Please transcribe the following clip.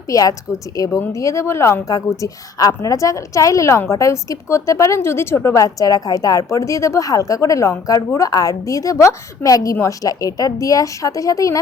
পেঁয়াজ কুচি এবং দিয়ে দেবো লঙ্কা কুচি। আপনারা চাইলে লঙ্কাটাও স্কিপ করতে পারেন যদি ছোটো বাচ্চারা খায়। তারপর দিয়ে দেবো হালকা করে লঙ্কার গুঁড়ো আর দিয়ে দেবো ম্যাগি মশলা। এটা দেওয়ার সাথে সাথেই না।